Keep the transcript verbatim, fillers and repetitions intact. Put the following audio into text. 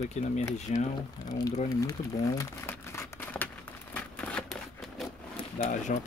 Aqui na minha região. É um drone muito bom da J.